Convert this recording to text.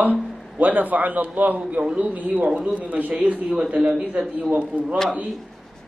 Wa nafa'ana Allahu bi'ulumihi wa ulumi masyayikhihi wa talamizatihi wa qurra'i.